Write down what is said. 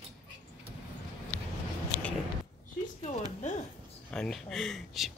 Okay. She's going nuts. I know.